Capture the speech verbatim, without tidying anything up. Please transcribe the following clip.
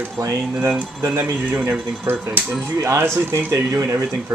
Playing, then then that means you're doing everything perfect. And if you honestly think that you're doing everything perfect,